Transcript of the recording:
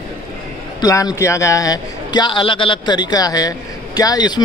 Plan किया गया है, क्या अलग अलग तरीका है, क्या इसमें।